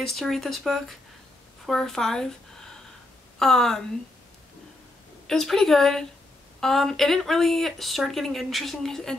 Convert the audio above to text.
To read this book, 4 or 5. It was pretty good. It didn't really start getting interesting.